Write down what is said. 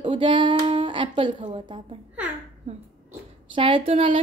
उद्या ॲपल खाऊ आता आपण. हा. शाळेतून आला.